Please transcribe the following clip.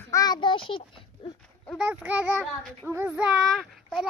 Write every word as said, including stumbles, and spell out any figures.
آدوشت بزغرة بزا.